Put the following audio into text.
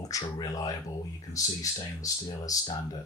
Ultra reliable. You can see stainless steel as standard.